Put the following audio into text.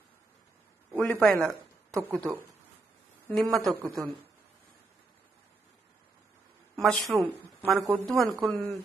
ఉల్లిపాయల తొక్కుతో, నిమ్మ తొక్కుతో, మష్రూమ్ మనకొద్దు.